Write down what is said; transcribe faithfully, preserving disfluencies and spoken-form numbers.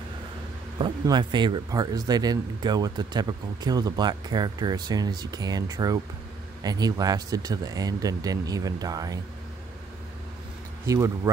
Probably my favorite part is they didn't go with the typical kill the black character as soon as you can trope, and he lasted to the end and didn't even die. He would